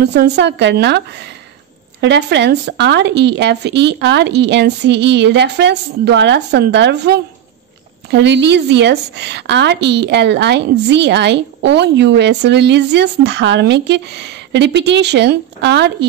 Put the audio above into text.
अनुशंसा करना। Reference REFERENCE reference द्वारा संदर्भ। Religious RELIGIOUS religious धार्मिक। Repetition REPETITION।